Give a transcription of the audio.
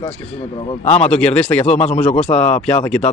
Σκεφτούμε τον αγώνα. Άμα τον κερδίσετε για αυτό το ματς, νομίζω Κώστα πια θα κοιτάτε.